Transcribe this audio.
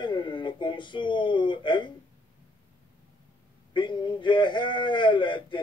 منكم سوءا بجهالة.